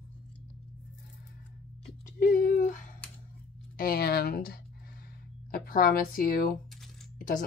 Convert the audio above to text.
And I promise you, it doesn't